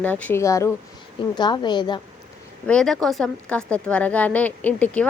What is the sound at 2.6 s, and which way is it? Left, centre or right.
Speech, centre.